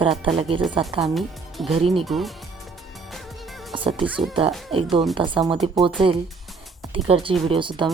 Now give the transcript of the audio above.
तर आता लगेचच आता आम्ही घरी निघू. सतीशसुद्धा 1-2 तासामध्ये पोचेल. तिकडची व्हिडिओसुद्धा.